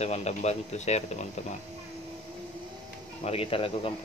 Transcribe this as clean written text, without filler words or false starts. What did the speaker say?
Teman, dan bantu share, teman-teman. Mari kita lakukan.